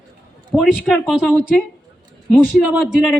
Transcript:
পরিষ্কার কথা হচ্ছে, মুর্শিদাবাদ জেলার।